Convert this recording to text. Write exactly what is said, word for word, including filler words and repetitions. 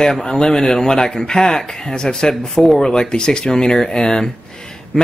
I'm limited on what I can pack. As I've said before, like the sixty millimeter um,